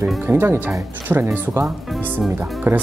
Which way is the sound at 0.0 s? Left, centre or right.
Right.